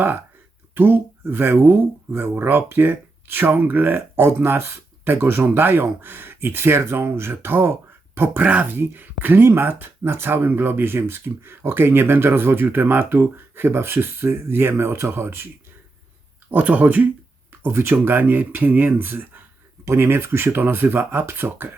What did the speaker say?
Tu w EU, w Europie ciągle od nas tego żądają i twierdzą, że to poprawi klimat na całym globie ziemskim. Okej, nie będę rozwodził tematu, chyba wszyscy wiemy, o co chodzi. O co chodzi? O wyciąganie pieniędzy. Po niemiecku się to nazywa Abzocke.